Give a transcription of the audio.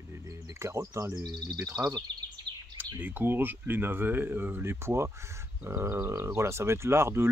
carottes, hein, les betteraves, les courges, les navets, les pois. Voilà, ça va être l'art de